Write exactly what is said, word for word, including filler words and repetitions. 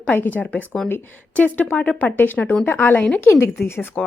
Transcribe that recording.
పైకి జరిపేసుకోండి. Chest part పట్టేసినట్టు ఉంటే ఆ లైన్ కిందికి తీసేసుకోవాలి.